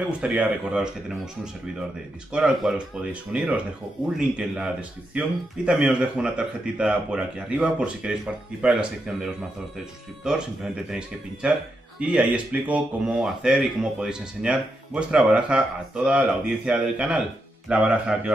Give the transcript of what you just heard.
Me gustaría recordaros que tenemos un servidor de Discord al cual os podéis unir, os dejo un link en la descripción y también os dejo una tarjetita por aquí arriba por si queréis participar en la sección de los mazos del suscriptor. Simplemente tenéis que pinchar y ahí explico cómo hacer y cómo podéis enseñar vuestra baraja a toda la audiencia del canal. La baraja que